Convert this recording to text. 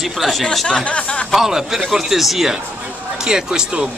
Pra gente, tá? Paola, per cortesia, chi è questo?